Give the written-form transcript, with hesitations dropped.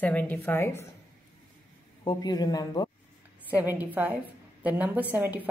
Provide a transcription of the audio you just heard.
75. Hope you remember. 75. The number 75.